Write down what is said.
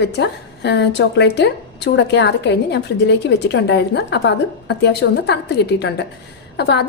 വെച്ച ചോക്ലേറ്റ് ചൂടൊക്കെ ആറിക്കഴിഞ്ഞ് ഞാൻ ഫ്രിഡ്ജിലേക്ക് വെച്ചിട്ടുണ്ടായിരുന്നു. അപ്പോൾ അത് അത്യാവശ്യം ഒന്ന് തണുത്ത് കിട്ടിയിട്ടുണ്ട്. അപ്പോൾ അത്